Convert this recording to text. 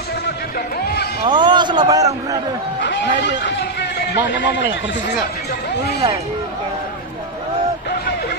अ आसोला बायहेरायाव ओंखारदो नायदो। मा मा मा मालाय खनसे। ओइलाय।